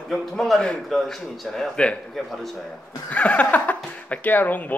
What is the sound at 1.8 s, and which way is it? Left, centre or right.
Speech, centre.